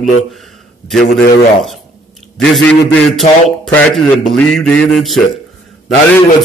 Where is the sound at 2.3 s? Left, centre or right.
Centre.